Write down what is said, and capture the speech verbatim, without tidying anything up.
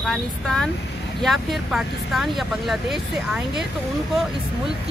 अफगानिस्तान या फिर पाकिस्तान या बांग्लादेश से आएंगे तो उनको इस मुल्क की।